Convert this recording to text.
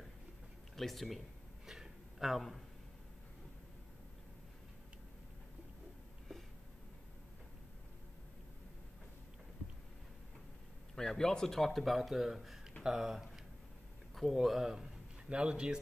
At least to me. Yeah, we also talked about the cool analogies.